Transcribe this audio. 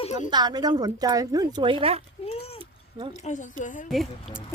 น้ำตาลไม่ต้องสนใจนู่นสวยอีกแล้ว เอาสวยๆให้